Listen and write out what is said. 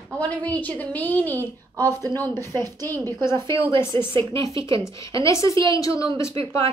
I want to read you the meaning of the number 15 because I feel this is significant. And this is the Angel Numbers book by